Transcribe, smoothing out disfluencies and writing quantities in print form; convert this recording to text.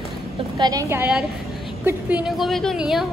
तो करें क्या यार, कुछ पीने को भी तो नहीं है।